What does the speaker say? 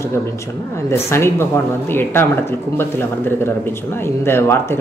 இருக்குது அப்படின்னு சொன்னால், இந்த சனி பகவான் வந்து 8ஆம் இடத்தில் கும்பத்தில் அமர்ந்திருக்கிறார் அப்படின்னு சொன்னால் இந்த வார்த்தைகள்.